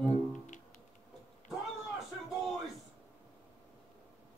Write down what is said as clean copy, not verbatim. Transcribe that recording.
Bomb rushing, boys!